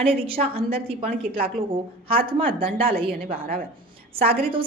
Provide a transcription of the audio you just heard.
અને રિક્ષા અંદરથી પણ કેટલાક લોકો હાથમાં દંડા લઈ અને બહાર આવ્યા. સાગરીતો.